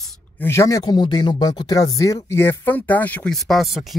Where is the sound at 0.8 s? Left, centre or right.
Left.